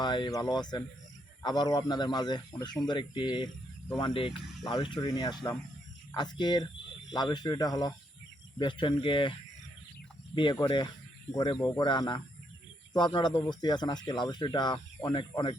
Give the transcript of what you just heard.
ভাই ভালো আছেন। আবারও আপনাদের মাঝে অনেক সুন্দর একটি romantic love story নিয়ে আসলাম। আজকের লাভ স্টোরিটা হলো বেস্ট ফ্রেন্ডকে বিয়ে করে ঘরে বউ করে আনা। তো আপনারা তো বুঝতেই আছেন আজকে লাভ স্টোরিটা অনেক অনেক।